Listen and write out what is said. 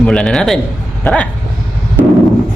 Simulan na natin. Tara!